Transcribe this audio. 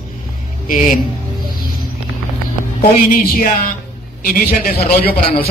Hoy inicia el desarrollo para nosotros.